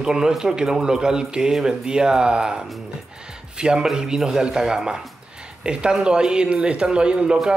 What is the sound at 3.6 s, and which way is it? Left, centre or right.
Speech, centre.